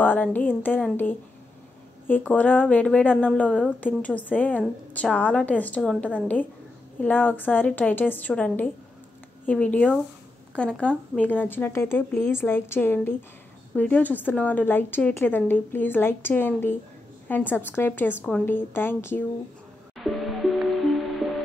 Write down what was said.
ఇంతేనండి. ఈ కూర వేడివేడి అన్నంలో తిని చూస్తే చాలా టేస్ట్గా ఉంటుందండి. ఇలా ఒకసారి ట్రై చేసి చూడండి. ఈ వీడియో కనుక మీకు నచ్చినట్టయితే ప్లీజ్ లైక్ చేయండి. వీడియో చూస్తున్న వాళ్ళు లైక్ చేయట్లేదండి, ప్లీజ్ లైక్ చేయండి అండ్ సబ్స్క్రైబ్ చేసుకోండి. Thank you.